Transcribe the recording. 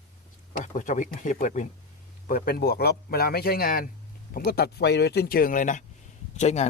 เปิดสวิตช์ไม่ใช่เปิดวิน เปิดเป็นบวกลบเวลาไม่ใช้งาน ผมก็ตัดไฟโดยสิ้นเชิงเลยนะ ใช้งาน